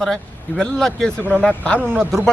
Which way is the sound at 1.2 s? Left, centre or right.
Centre.